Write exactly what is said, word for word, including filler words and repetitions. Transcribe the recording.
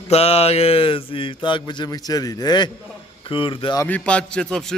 Tak jest i tak będziemy chcieli, nie? Kurde, a mi patrzcie, co przy.